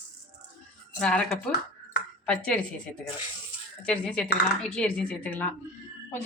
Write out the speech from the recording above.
ஒரு அரை கப்பு பச்சரிசியை சேர்த்துக்கிறேன். பச்சரிசியும் சேர்த்துக்கலாம், இட்லி அரிசியும் சேர்த்துக்கலாம். கொஞ்சம்.